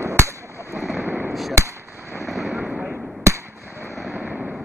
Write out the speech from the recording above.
Shot.